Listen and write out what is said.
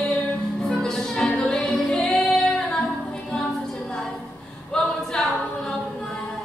From the chandelier here, and I'm holding on for dear life. One more down, one open my eyes.